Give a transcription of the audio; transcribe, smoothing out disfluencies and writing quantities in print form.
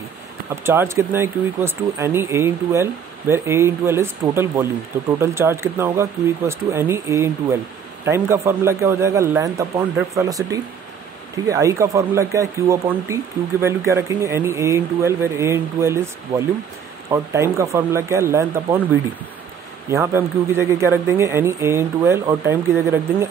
अब चार्ज कितना है, Q equals to N E A into L, where A into L is total volume. तो total charge कितना होगा, Q equals to N E A into L. Time का formula क्या हो जाएगा, length upon drift velocity, ठीक है। आई का फॉर्मूला क्या है, Q upon T. Q की वैल्यू क्या रखेंगे, N E A into L, where A into L is volume. और टाइम का फॉर्मूला क्या है, length upon V D. यहाँ पे हम क्यू की जगह क्या रख देंगे, N E A into L, और टाइम की जगह रख देंगे।